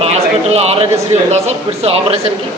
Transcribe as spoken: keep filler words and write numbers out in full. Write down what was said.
హాస్పిటల్లో ఆరోగ్యశ్రీ ఉందా sir fits ఆపరేషన్కి?